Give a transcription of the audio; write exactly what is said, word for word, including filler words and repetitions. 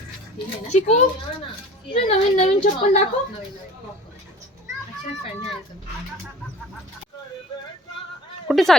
चिकू, तुझी नवीन नवीन चप्पल दाखव. कुठे चाल?